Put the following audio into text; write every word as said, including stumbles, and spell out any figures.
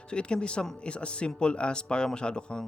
So it can be some is as simple as para masyado kang.